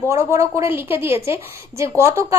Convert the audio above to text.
বড় বড় করে লিখে দিয়েছে যে গতকাল।